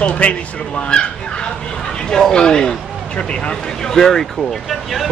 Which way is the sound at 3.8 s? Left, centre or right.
Centre.